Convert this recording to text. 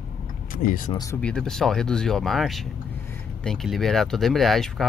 Isso, na subida, pessoal, reduziu a marcha, tem que liberar toda a embreagem para o carro.